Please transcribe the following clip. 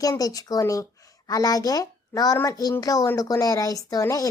Chicken తెచ్చుకొని అలాగే normal ఇంట్లో వండుకునే రైస్తోనే.